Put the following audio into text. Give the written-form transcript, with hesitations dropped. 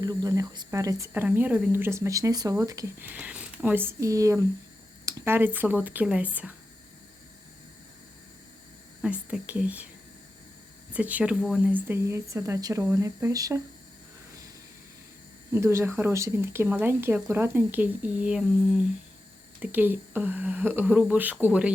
Улюблених ось перець Раміро, він дуже смачний, солодкий. Ось і перець солодкий Леся. Ось такий. Це червоний, здається, да, червоний пише. Дуже хороший, він такий маленький, акуратненький і такий грубошкурий.